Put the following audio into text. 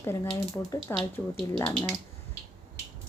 பெருங்காயம் போட்டு தாளித்து ஊற்றிடலாங்க.